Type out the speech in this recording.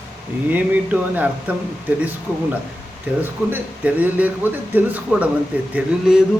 ఏమిటో అని అర్థం తెలుసుకోకుండా, తెలుసుకుంటే తెలియలేకపోతే తెలుసుకోవడం అంతే. తెలియలేదు.